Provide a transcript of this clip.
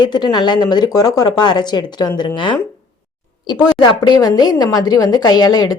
சேர்த்துட்டு நல்லா இந்த மாதிரி கொர கொரப்பாக அரைச்சி எடுத்துகிட்டு வந்துருங்க. இப்போ இது அப்படியே வந்து இந்த மாதிரி வந்து கையால் எடுத்து.